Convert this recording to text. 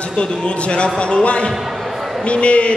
De todo mundo, geral falou, uai, mineiro.